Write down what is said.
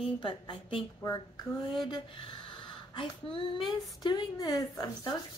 But I think we're good. I've missed doing this. I'm so excited.